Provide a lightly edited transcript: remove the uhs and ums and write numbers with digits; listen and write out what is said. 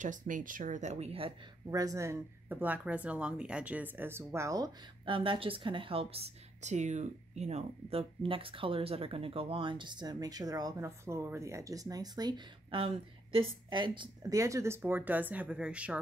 Just made sure that we had resin, the black resin along the edges as well. That just kind of helps to, you know, the next colors that are going to go on, just to make sure they're all going to flow over the edges nicely. The edge of this board does have a very sharp